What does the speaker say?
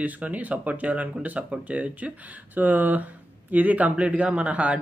తీసుకొని సపోర్ట్ చేయాలనుకుంటే సపోర్ట్ చేయొచ్చు. సో ఇది కంప్లీట్గా మన హార్డ్.